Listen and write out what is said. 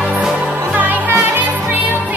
My head is real.